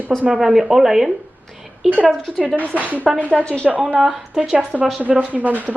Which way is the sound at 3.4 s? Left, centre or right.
Centre.